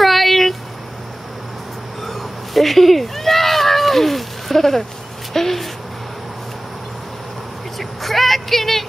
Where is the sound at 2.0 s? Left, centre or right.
Centre.